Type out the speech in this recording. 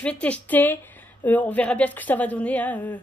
Je vais tester, on verra bien ce que ça va donner. Hein.